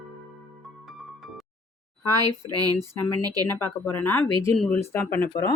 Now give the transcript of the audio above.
Hi friends, நம்ம இன்றைக்கி என்ன பார்க்க போகிறோன்னா வெஜ்ஜு நூடுல்ஸ் தான் பண்ண போகிறோம்.